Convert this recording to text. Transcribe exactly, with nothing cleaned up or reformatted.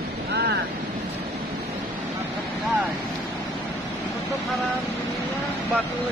Nah, mantap guys. Untuk arahan bunyinya batu.